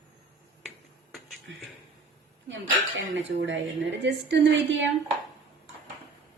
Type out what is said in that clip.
നമുക്ക് എണ്ണ ചൂടായി വരുന്നവരെ ജസ്റ്റ് ഒന്ന് വെയിറ്റ് ചെയ്യാം.